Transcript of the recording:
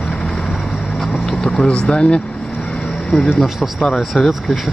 Вот тут такое здание. Ну, видно, что старое советское еще.